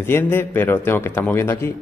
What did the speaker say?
Enciende, pero tengo que estar moviendo aquí.